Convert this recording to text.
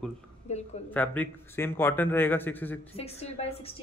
बिल्कुल। Fabric same cotton रहेगा 60 60। 60 by 60।